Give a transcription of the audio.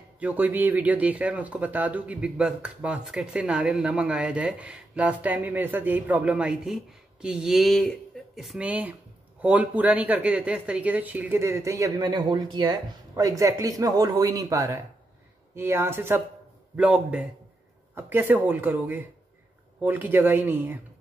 जो कोई भी ये वीडियो देख रहा है मैं उसको बता दूं कि बिग बास्केट से नारियल ना मंगाया जाए। लास्ट टाइम भी मेरे साथ यही प्रॉब्लम आई थी कि ये इसमें होल पूरा नहीं करके देते हैं, इस तरीके से छील के दे देते हैं। ये अभी मैंने होल किया है और एग्जैक्टली इसमें होल हो ही नहीं पा रहा है, ये यहाँ से सब ब्लॉक्ड है। अब कैसे होल करोगे, होल की जगह ही नहीं है।